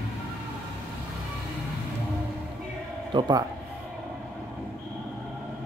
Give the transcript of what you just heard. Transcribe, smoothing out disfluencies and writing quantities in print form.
Topa.